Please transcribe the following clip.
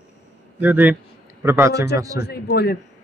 Ljudi, prebacujemo se. Možda i bolje.